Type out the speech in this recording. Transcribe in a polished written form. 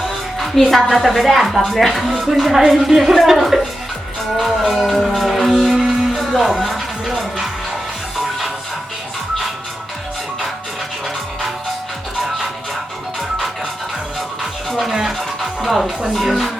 มีซับนะแต่ไม่ได้อ่านซับเลย คุณชายอย่างเดียว โอ้ หล่อมากหล่อ พวกนี้หล่อทุกคนจริง